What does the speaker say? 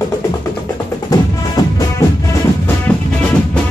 (no speech)